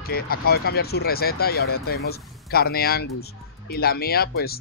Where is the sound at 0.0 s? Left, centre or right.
Left.